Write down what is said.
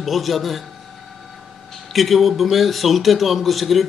बहुत ज़्यादा हैं, क्योंकि वो में सहूलतें तो हमको सिगरेट।